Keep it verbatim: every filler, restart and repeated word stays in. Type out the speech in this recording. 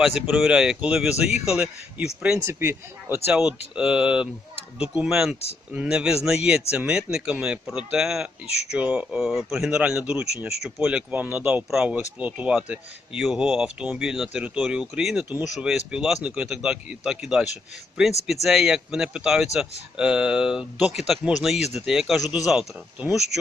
Базі перевіряє, коли ви заїхали, і в принципі оця от е, документ не визнається митниками про те, що е, про генеральне доручення, що поляк вам надав право експлуатувати його автомобіль на території України, тому що ви є співвласником і так, так, і так і далі. В принципі, це як мене питаються, е, доки так можна їздити. Я кажу: до завтра, тому що.